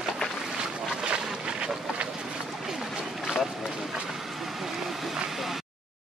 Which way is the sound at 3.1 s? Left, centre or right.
Centre.